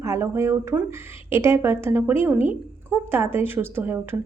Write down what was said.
ভালো হয়ে উঠুন, এটাই প্রার্থনা করি উনি খুব তাড়াতাড়ি সুস্থ হয়ে উঠুন।